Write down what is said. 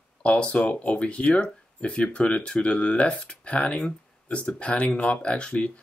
Also over here, if you put it to the left panning, this is the panning knob actually.